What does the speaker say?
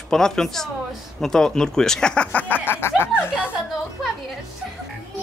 Ponad piąt. Coś. No to nurkujesz. Nie, czemu Agata, no kłamiesz?